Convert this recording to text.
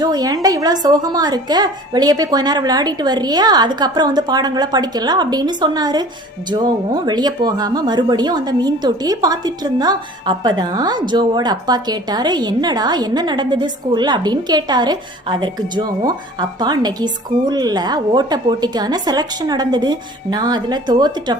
Joe, ஏன்டா இவ்வளோ சோகமா இருக்க? வெளியே போய் கொஞ்ச நேரம் விளையாடிட்டு வர்றியா? அதுக்கப்புறம் வந்து பாடங்களை படிக்கலாம் அப்படின்னு சொன்னாரு. ஜோவும் வெளியே போகாம மறுபடியும் அந்த மீன் தொட்டியை பார்த்துட்டு இருந்தான். அப்பதான் ஜோவோட அப்பா கேட்டாரு, என்னடா என்ன நடந்தது ஸ்கூல்ல அப்படின்னு கேட்டாரு. அதற்கு ஜோவும், அப்பா அன்னைக்கு ஸ்கூல்ல ஓட்ட போட்டிக்கான செலெக்ஷன் நடந்தது, நான் அதுல தோத்துட்டப்பா.